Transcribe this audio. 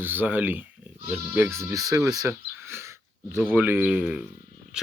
Взагалі, як збісилися, доволі.